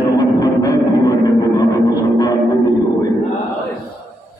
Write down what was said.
مدفن نہ تھیوݨ ݙیندے، بھاویں مسلمان ٻڈھی ہووے۔